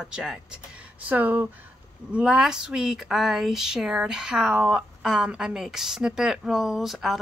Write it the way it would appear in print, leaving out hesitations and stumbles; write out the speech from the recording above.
Project. So last week I shared how I make snippet rolls out